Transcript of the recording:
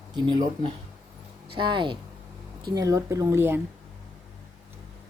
กินในรถนะ ใช่ กินในรถไปโรงเรียน